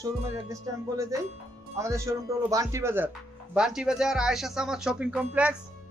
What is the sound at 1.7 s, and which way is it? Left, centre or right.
A man's voice, centre.